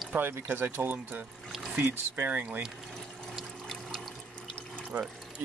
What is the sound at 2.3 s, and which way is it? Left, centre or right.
Speech, right.